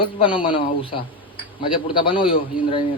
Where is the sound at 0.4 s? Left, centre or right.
Centre.